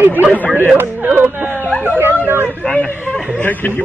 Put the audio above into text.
Oh no. You cannot. Can you?